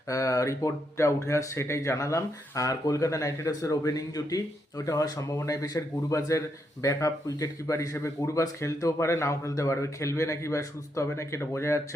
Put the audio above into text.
রিপোর্টটা উঠে আসছে সেটাই জানালাম। আর কলকাতা নাইট রাইডার্সের ওপেনিং জুটি ওটা হওয়ার সম্ভাবনাই বেশি। গুরবাজের backup wicket keeper হিসেবে গুরবাজ খেলতেও পারে, নাও খেলতে পারবে, খেলবে নাকি বা সুস্থ হবে নাকি এটা বোঝা যাচ্ছে।